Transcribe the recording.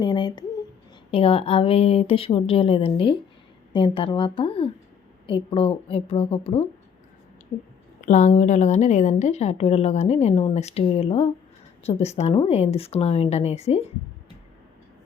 నేనైతే ఇక అవి అయితే షూట్ చేయలేదండి. నేను తర్వాత ఎప్పుడోకప్పుడు లాంగ్ వీడియోలో కానీ లేదంటే షార్ట్ వీడియోలో కానీ నేను నెక్స్ట్ వీడియోలో చూపిస్తాను ఏం తీసుకున్నాం ఏంటనేసి.